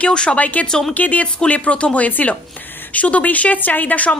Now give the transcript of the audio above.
সবাইকে চমকে দিয়ে স্কুলে প্রথম হয়েছিল। শুধু বিশেষ চাহিদা।